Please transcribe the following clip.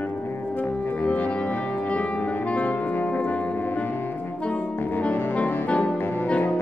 (no speech)